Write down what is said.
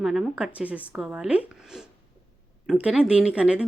మనము కట్ చేసేసుకోవాలి. ఓకేనా? దీనికి అనేది.